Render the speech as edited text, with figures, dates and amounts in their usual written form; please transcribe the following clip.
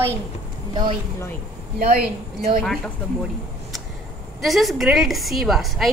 Loin. Loin. Loin. Loin. Part of the body. This is grilled sea bass. I